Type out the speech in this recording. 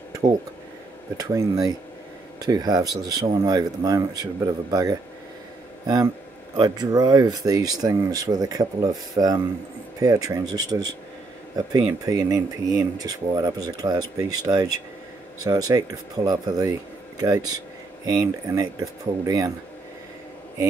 Talk between the two halves of the sine wave at the moment, which is a bit of a bugger. I drove these things with a couple of power transistors, a PNP and NPN, just wired up as a class B stage. So it's active pull up of the gates and an active pull down.